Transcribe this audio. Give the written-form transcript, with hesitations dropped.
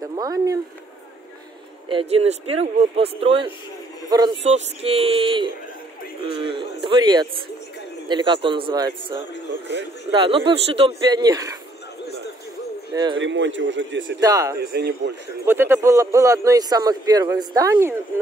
Домами. И один из первых был построен Воронцовский дворец. Или как он называется? Да, ну бывший дом пионеров. В ремонте уже 10 лет, если не больше. Вот это было одно из самых первых зданий.